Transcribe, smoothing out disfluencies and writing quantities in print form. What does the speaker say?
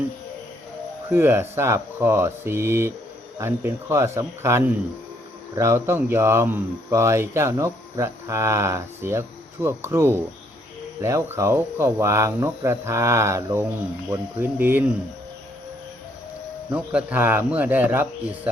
เพื่อทราบข้อ4อันเป็นข้อสำคัญ เราต้องยอมปล่อยเจ้านกกระทาเสียชั่วครู่ แล้วเขาก็วางนกกระทาลงบนพื้นดิน นกกระทาเมื่อได้รับอิส